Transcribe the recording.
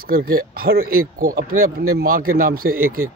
करके हर एक को अपने अपने माँ के नाम से एक एक।